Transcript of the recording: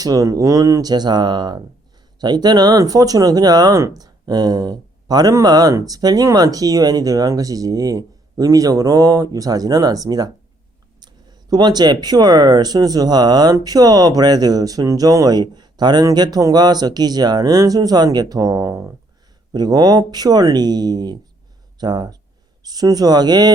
운, 재산. 자, 이때는 fortune은 그냥 발음만, 스펠링만 tun이 들어간 것이지 의미적으로 유사하지는 않습니다. 두 번째, pure, 순수한, purebred, 순종의, 다른 계통과 섞이지 않은 순수한 계통. 그리고 purely, 자, 순수하게.